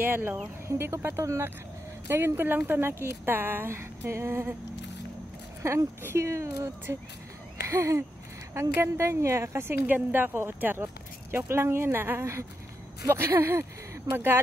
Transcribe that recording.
Yellow. Hindi ko pa to ngayon ko lang to nakita. Ang cute. Ang ganda niya. Kasing ganda ko. Charot. Joke lang yan ah. Baka magalit.